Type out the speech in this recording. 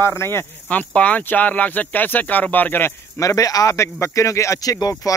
नहीं है, हम 5-4 लाख से कैसे कारोबार करें? मेरे भाई आप एक बकरियों की अच्छी गोट।